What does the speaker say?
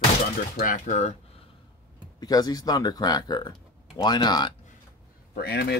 For Thundercracker, because he's Thundercracker. Why not? For Anime